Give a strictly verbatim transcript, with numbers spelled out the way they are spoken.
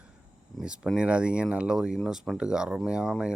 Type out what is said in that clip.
Miss பண்ணிடாதீங்க. நல்ல ஒரு இன்வெஸ்ட்மெண்ட்டுக்கு அருமையான.